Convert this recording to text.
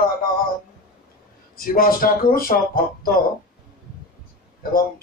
শ্রীবাস ঠাকুর সব ভক্ত এবং।